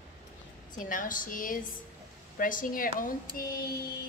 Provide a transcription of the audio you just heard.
See, now she is brushing her own teeth.